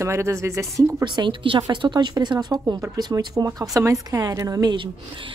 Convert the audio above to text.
A maioria das vezes é 5%, que já faz total diferença na sua compra, principalmente se for uma calça mais cara, não é mesmo?